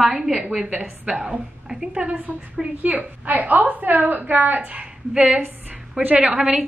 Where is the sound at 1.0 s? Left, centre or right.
Right.